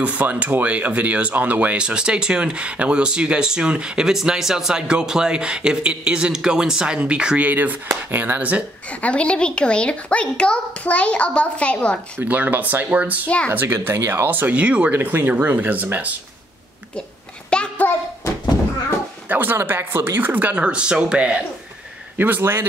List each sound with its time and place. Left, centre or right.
0.0 s speech: right
7.4 s speech: right
9.0 s a child's voice: centre
12.2 s speech: right
13.5 s speech: right
13.9 s speech: right
14.2 s speech: right
14.9 s speech: right
17.5 s a child's voice: centre
19.2 s speech: right
20.5 s speech: centre
22.1 s speech: right
22.4 s speech: right